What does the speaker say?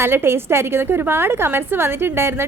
നല്ല ടേസ്റ്റ് ആയിരിക്കും എന്നൊക്കെ ഒരുപാട് കമൻറ്റ്സ് വന്നിട്ടുണ്ടായിരുന്നു.